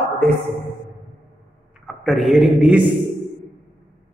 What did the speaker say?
Uday Singh. After hearing this,